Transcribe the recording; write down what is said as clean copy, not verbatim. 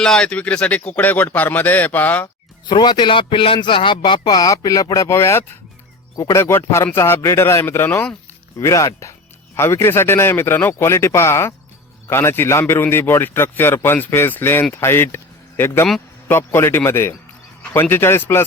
आहेत विक्रीसाठी Kukde goat farm मध्ये. पहा, सुरुवातीला पिल्लांचा हा बापा, पिल्ला पुढे पाहूयात. कुकडे गोट फार्मचा हा ब्रीडर आहे मित्रांनो, विराट. हा विक्रीसाठी नाही मित्रांनो. क्वालिटी पहा, कानाची लांबी, रुंदी, body structure, punch face, length, height एकदम टॉप क्वालिटीमध्ये. 45 प्लस.